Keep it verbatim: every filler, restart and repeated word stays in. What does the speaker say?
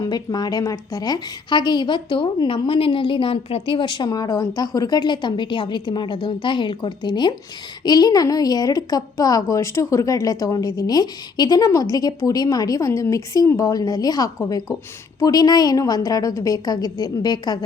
ತಂಬಿಟ್ಟು ಮಾಡೇ ಮಾಡ್ತಾರೆ. ಹಾಗೆ ಇವತ್ತು ನಮ್ಮನೆಯಲ್ಲಿ ನಾನು ಪ್ರತಿ ವರ್ಷ ಮಾಡುವಂಥ ಹುರ್ಗಡ್ಲೆ ತಂಬಿಟ್ಟು ಯಾವ ರೀತಿ ಮಾಡೋದು ಅಂತ ಹೇಳ್ಕೊಡ್ತೀನಿ. ಇಲ್ಲಿ ನಾನು ಎರಡು ಕಪ್ ಆಗುವಷ್ಟು ಹುರ್ಗಡ್ಲೆ ತೊಗೊಂಡಿದ್ದೀನಿ. ಇದನ್ನು ಮೊದಲಿಗೆ ಪುಡಿ ಮಾಡಿ ಒಂದು ಮಿಕ್ಸಿಂಗ್ ಬೌಲ್ನಲ್ಲಿ ಹಾಕ್ಕೋಬೇಕು. ಪುಡಿನ ಏನು ಒಂದ್ರಾಡೋದು ಬೇಕಾಗಿದೆ ಬೇಕಾಗ.